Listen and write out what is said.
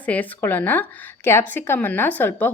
ಸೇರಿಸ್ಕೊಳ್ಳೋಣ. ಕ್ಯಾಪ್ಸಿಕಮನ್ನು ಸ್ವಲ್ಪ.